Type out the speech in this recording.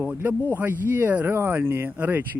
Для Бога є реальні речі.